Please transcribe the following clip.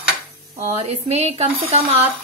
और इसमें कम से कम आप